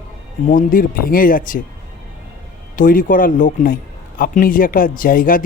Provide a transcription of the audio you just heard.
মন্দির ভেঙে যাচ্ছে, তৈরি করার লোক নাই। আপনি যে একটা জায়গা।